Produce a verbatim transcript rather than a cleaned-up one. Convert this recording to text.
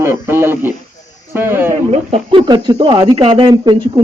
పిల్లలకి. సో వ్యవసాయంలో తక్కువ ఖర్చుతో అధిక ఆదాయం పెంచుకు.